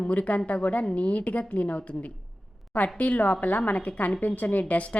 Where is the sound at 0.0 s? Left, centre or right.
Left.